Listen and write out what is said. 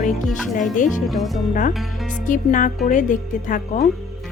কি সেলাই দিই সেটাও তোমরা স্কিপ না করে দেখতে থাকো।